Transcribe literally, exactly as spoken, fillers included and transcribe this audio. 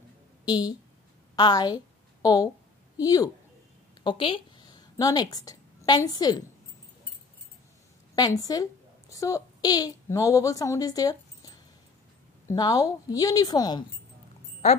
E, I, O, U. Okay. Now next, pencil. Pencil. So A, no vowel sound is there. Now uniform.